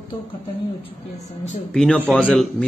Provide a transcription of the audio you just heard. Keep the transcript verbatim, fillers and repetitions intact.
तो खत्म ही हो चुकी है समझो। पीनोपॉजल।